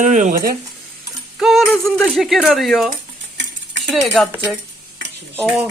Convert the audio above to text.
Arıyorum Kadir. Kavanozunda şeker arıyor. Şuraya katacak. Oh.